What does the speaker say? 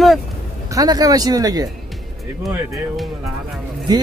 Qanaqa mashinalarga? Любой, Daewoo.